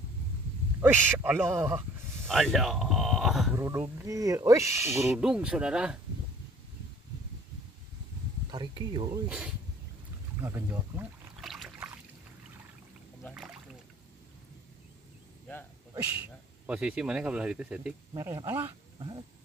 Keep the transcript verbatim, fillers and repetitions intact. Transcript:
Uish, Allah. Allah. Gurudug ieu. Uish. Gurudug, saudara. Tarik ieu euy. Ngagenjotna. Ya, Uish. Posisi mana kabelah itu setik? Merean alah.